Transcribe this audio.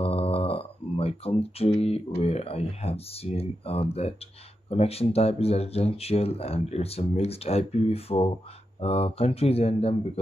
My country where I have seen that connection type is residential and it's a mixed IPv4. Country random.